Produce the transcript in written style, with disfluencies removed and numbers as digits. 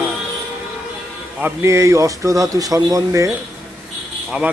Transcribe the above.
আপনি এই অষ্টধাতু সম্বন্ধে আমাকে।